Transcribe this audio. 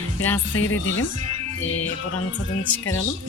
Biraz seyredelim. Buranın tadını çıkaralım.